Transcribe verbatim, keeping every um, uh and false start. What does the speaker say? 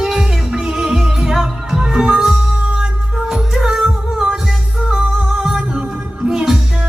เปรียบ มอนของเจ้าจะซ่อนกลิ่นก